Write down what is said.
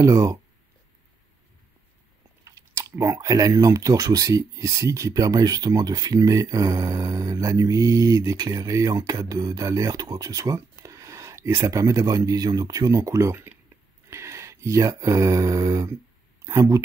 Alors, bon, elle a une lampe torche aussi ici qui permet justement de filmer la nuit, d'éclairer en cas d'alerte ou quoi que ce soit. Et ça permet d'avoir une vision nocturne en couleur. Il y a un bouton.